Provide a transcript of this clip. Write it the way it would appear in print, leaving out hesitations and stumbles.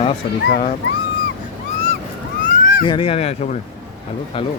ครับสวัสดีครับ เนี่ยนี่ไงเนี่ยชมเลยถ่ายรูปถ่ายรูป。